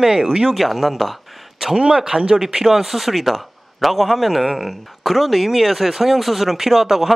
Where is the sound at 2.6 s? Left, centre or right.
Centre.